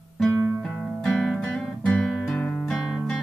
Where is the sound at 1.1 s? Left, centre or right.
Centre.